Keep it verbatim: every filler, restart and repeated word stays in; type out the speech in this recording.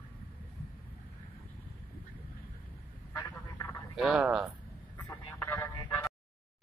Ya.